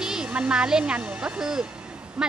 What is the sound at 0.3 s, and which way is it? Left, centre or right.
Speech, right.